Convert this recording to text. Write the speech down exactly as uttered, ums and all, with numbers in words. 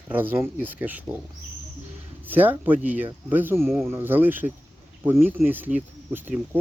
Разом із Кешлоу. Ця подія, безумовно, залишить помітний слід у стрімко.